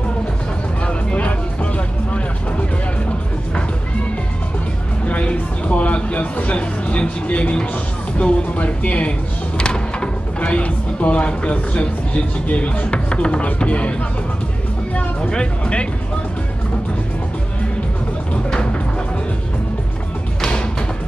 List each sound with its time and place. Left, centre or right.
0.8 s music: left
5.0 s a sound: left
8.2 s speech: left
15.0 s speech: left